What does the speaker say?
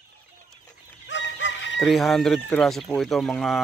300 piraso po ito mga.